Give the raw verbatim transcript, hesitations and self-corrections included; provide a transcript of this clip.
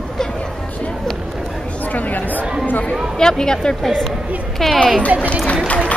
Sterling got his trophy. Yep, he got third place. Okay.